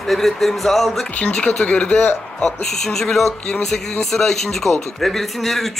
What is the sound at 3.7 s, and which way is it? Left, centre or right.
Speech, centre.